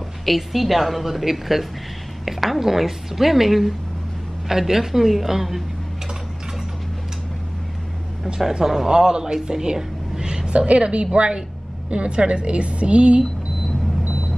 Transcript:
AC down a little bit because if I'm going swimming, I definitely, I'm trying to turn on all the lights in here so it'll be bright. I'm gonna turn this AC.